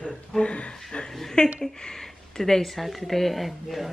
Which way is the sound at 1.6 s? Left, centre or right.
Centre.